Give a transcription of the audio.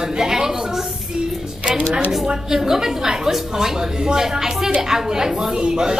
The animals. And if go back to my first point, that I said that I would like to.